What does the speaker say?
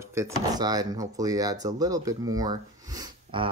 It fits inside and hopefully adds a little bit more.